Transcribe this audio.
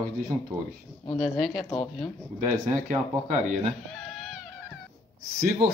Os disjuntores. O desenho que é top, viu? O desenho aqui é uma porcaria, né? Se